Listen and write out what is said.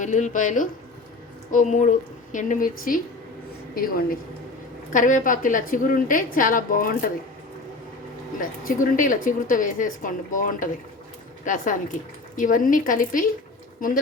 వెల్లుల్లిపాయలు, ఓ 3 ఎండుమిర్చి, ఇదిగోండి కరివేపాకు. ఇలా చిగురుంటే చాలా బాగుంటుంది. ఇలా చిగురుంటే ఇలా చిగురుతో వేసేసుకోండి, బాగుంటుంది రసానికి. ఇవన్నీ కలిపి ముందు.